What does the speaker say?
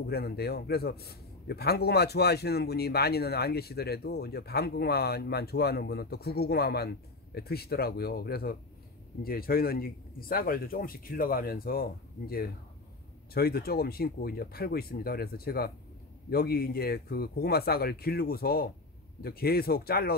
그랬는데요. 그래서 밤고구마 좋아하시는 분이 많이는 안 계시더라도 이제 밤고구마만 좋아하는 분은 또 그 고구마만 드시더라고요. 그래서 이제 저희는 이 싹을 조금씩 길러가면서 이제 저희도 조금 심고 이제 팔고 있습니다. 그래서 제가 여기 이제 그 고구마 싹을 기르고서 이제 계속 잘라.